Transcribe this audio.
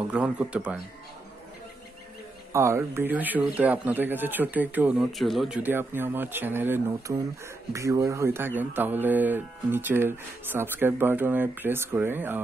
গ্রহণ করতে পারেন। আর ভিডিও শুরুতে আপনাদের কাছে ছোট্ট একটু অনুরোধ রইল, যদি আপনি আমার চ্যানেলে নতুন ভিউয়ার হয়ে থাকেন তাহলে নিচের সাবস্ক্রাইব বাটনে প্রেস করে